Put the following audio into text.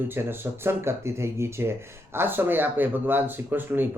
છે અને સત્સંગ કરતી થઈ ગઈ છે. આ સમયે આપે ભગવાન શ્રી કૃષ્ણની.